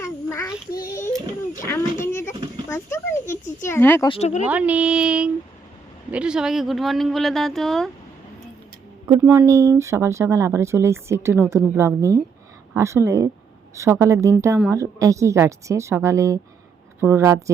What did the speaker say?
মা কি তুমি আমার জন্য এটা কষ্ট করে কেটেছো? হ্যাঁ, কষ্ট করে। মর্নিং বেটু, সবাইকে গুড মর্নিং বলে দাও তো। গুড মর্নিং, সকাল সকাল আবারও চলে এসেছি একটি নতুন ব্লগ নিয়ে। আসলে সকালের দিনটা আমার একই কাটছে, সকালে পুরো রাত।